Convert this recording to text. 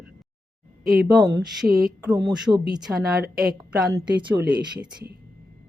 এবং সে ক্রমশ বিছানার এক প্রান্তে চলে এসেছে।